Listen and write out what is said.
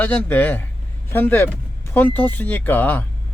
싸젠데 현대 폰토스니까.